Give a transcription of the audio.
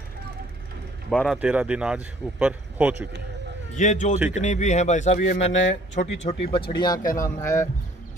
12-13 दिन आज ऊपर हो चुके हैं। ये जो जितनी भी हैं भाई साहब, ये मैंने छोटी छोटी बछड़ियां क्या नाम है।